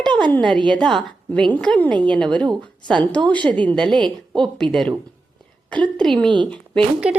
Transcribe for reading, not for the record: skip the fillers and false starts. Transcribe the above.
ಕಪಟವನ್ನರಿಯದ ವೆಂಕಣ್ಣಯ್ಯನವರು ಸಂತೋಷದಿಂದಲೇ ಒಪ್ಪಿದರು. ಕೃತ್ರಿಮಿ Venkata.